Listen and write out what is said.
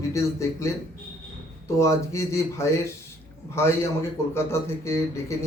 Details দেখলেন। তো আজকে যে ভাই আমাকে কলকাতা থেকে ডেকে নিয়ে।